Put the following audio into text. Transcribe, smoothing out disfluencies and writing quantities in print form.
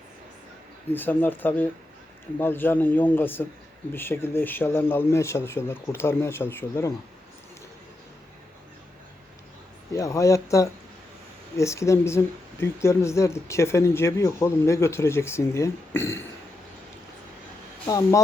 İnsanlar tabi malcanın yongası bir şekilde eşyalarını almaya çalışıyorlar, kurtarmaya çalışıyorlar ama ya hayatta eskiden bizim büyüklerimiz derdi, kefenin cebi yok oğlum, ne götüreceksin diye. Ha, mal.